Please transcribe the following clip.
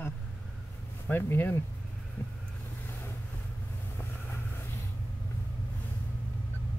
Might be him.